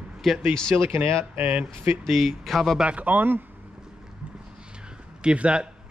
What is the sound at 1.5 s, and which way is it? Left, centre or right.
Speech, right.